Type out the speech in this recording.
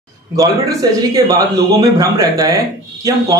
Gall bladder surgery के बाद लोगों में भ्रम रहता है कि हम कौन